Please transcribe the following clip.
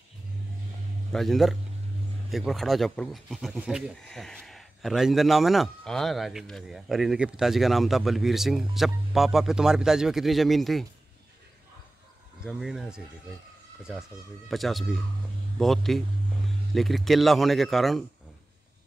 राजेंद्र एक बार खड़ा हो जाओ ऊपर को। अच्छा जी, अच्छा। राजेंद्र नाम है ना? हाँ, राजेंद्र ही है। और इनके पिताजी का नाम था बलबीर सिंह। अच्छा, पापा पे तुम्हारे पिताजी में कितनी ज़मीन थी? ज़मीन ऐसी थी कोई 50 रुपये की। 50 भी बहुत थी, लेकिन किला होने के कारण।